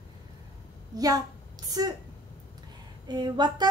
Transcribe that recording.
8つ。